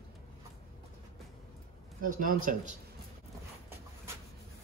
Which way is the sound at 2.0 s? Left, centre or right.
Right.